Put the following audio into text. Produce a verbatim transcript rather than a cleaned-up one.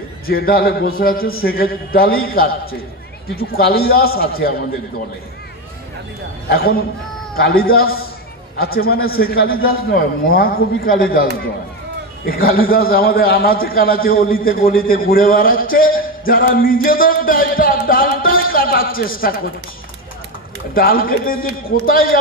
যে ডালে বসে আছে সে ডালেই কাটছে। কিছু কালিদাস আছে আমাদের দলে। এখন কালিদাস আছে মানে সে কালিদাস নয়, মহাকবি কালিদাস নয়। এ কালিদাস আমাদের আনাচে কানাচে অলিতে গলিতে ঘুরে বেড়াচ্ছে, যারা নিজেদের ডালটা ডালটাই কাটার চেষ্টা করছে। ডাল কেটে যে কোথায়।